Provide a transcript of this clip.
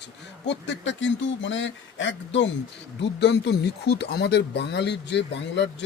প্রত্যেকটা কিন্তু মানে একদম দুর্দান্ত নিখুঁত আমাদের বাঙালির যে বাংলার যে।